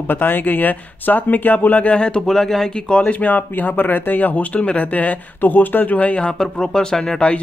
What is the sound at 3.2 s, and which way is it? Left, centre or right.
Speech, left.